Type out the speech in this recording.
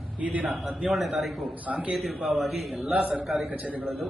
ಈ ದಿನ 17ನೇ ತಾರೀಕು ಸಾಂಕೇತಿಕವಾಗಿ ಎಲ್ಲಾ ಸರ್ಕಾರಿ ಕಚೇರಿಗಳಲ್ಲೂ.